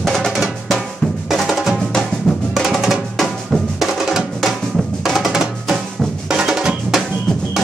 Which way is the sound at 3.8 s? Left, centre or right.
Centre.